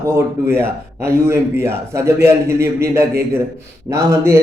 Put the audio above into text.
பொஹொட்டுவையா, யூஎன்பியா, சஜபியான்னு சொல்லி எப்படின்டா கேட்குறேன். நான் வந்து.